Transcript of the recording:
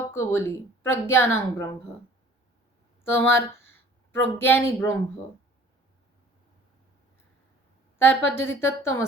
বলি প্রজ্ঞানং ব্রহ্ম, তোমার প্রজ্ঞানী ব্রহ্ম। তারপর যদি তত্ত্বমসি।